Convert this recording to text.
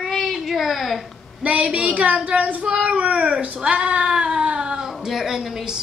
Ranger. They become Transformers. Wow! Their enemies.